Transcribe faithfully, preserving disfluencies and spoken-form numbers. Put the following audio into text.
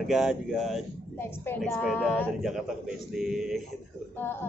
Juga Naik sepeda. Naik sepeda dari Jakarta ke B S D gitu. Uh,